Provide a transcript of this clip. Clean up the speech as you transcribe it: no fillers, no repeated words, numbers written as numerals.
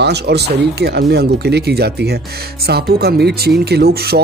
मांस और शरीर के अन्य अंगों के लिए की जाती है। सांपों का मीट चीन के लोग शौक।